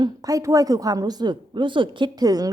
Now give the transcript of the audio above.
ไพ่ถ้วยคือความรู้สึก รู้สึกคิดถึง